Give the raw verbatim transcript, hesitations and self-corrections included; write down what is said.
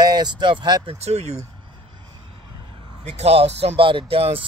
Bad stuff happen to you because somebody done.